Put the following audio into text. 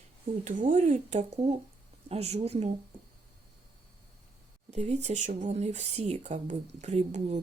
І утворюють таку ажурну. Дивіться, щоб вони всі как би, були.